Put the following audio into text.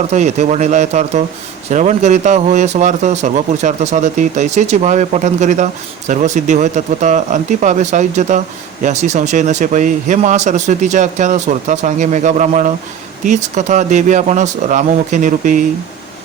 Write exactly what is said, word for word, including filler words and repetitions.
येथे वर्णिला यथार्थ. श्रवण करिता होय स्वार्थ, सर्व पुरुषार्थ साधती. तैसेची भावे पठन करिता सर्व सिद्धी होय तत्वता. अंती पावे सायुज्यता, यासी संशय नसे पै. हे महासरस्वतीच्या आख्यान, स्वरथा सांगे मेघा ब्राह्मण. तीच कथा देवी आपण राममुखे निरूपी.